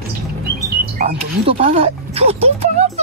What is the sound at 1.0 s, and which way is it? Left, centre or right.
Speech, right.